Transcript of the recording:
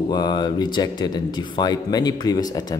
Rejected and defied many previous attempts.